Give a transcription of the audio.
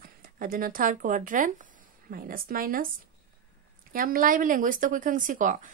ꯑꯗꯨꯅ third quadrant minus minus. ꯌꯥꯝ ꯂꯥꯏꯕ ꯂꯦꯡꯒ꯭ꯋꯦꯖꯇ ꯑꯩꯈꯣꯏ ꯈꯪꯁꯤꯀꯣ.